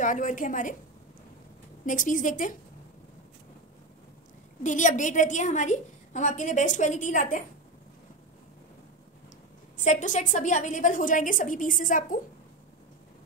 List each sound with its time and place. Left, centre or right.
0.0 s a woman's voice: left
1.9 s a woman's voice: left
4.6 s a woman's voice: left
9.8 s a woman's voice: left